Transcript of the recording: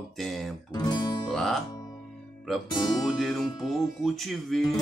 Tempo lá pra poder um pouco te ver.